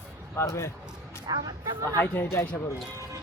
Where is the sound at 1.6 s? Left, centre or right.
Right.